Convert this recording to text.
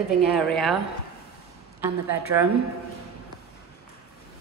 Living area and the bedroom.